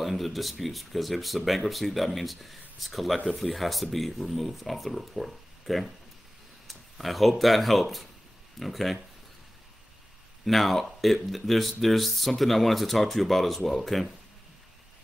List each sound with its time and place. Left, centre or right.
0.0 s speech: centre
10.4 s speech: centre